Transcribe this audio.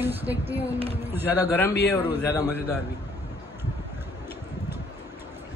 देखती हूँ। ज़्यादा गर्म भी है और ज़्यादा मज़ेदार भी।